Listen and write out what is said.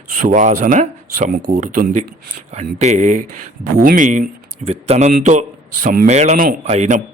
సువాసన సమకూరుతుంది. అంటే భూమి విత్తనంతో సమ్మేళనం అయినప్పుడు.